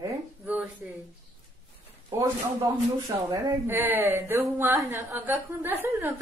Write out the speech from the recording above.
É? Gostei. Hoje não dorme no chão, né, neguinho? É, durmo mais não. Agora com dessa não.